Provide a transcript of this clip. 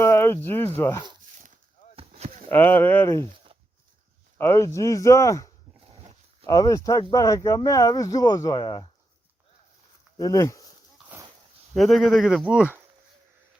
Ew cîza. Erê, erê. Ew cîza. Ev tek bereke me, ev zuva zoya. Ele. Gede, gede, gede. Bu.